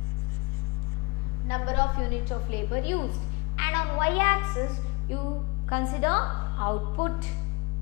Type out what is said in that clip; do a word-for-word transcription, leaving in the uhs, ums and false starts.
Number of units of labor used, and on y axis you consider output.